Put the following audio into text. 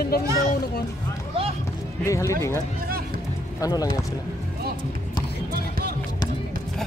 Hindi, holiday nga. Ano lang yan sila.